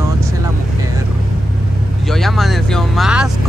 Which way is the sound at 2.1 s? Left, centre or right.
Centre.